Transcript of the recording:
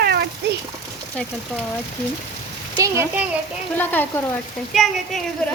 वाटते. सायकल पळवा वाटते ना? टेंगे टेंगे टेंगे. तुला काय करू वाटतंय? टेंगे टेंगे करू.